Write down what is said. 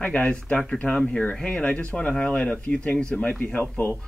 Hi guys, Dr. Tom here. Hey, and I just want to highlight a few things that might be helpful.